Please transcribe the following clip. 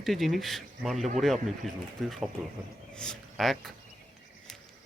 জিনিস মানলে পরে আপনি ফেসবুক থেকে সফল হবেন। এক,